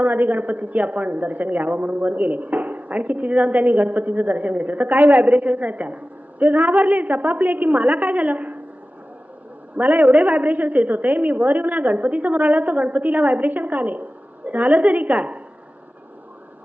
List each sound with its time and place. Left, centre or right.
0.0 s a woman's voice: right
9.7 s a woman's voice: right